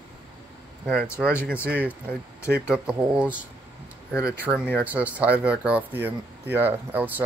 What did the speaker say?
Alright, so as you can see, I taped up the holes. I gotta trim the excess Tyvek off the outside.